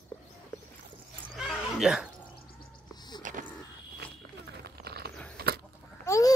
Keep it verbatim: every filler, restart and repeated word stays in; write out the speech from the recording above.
जा।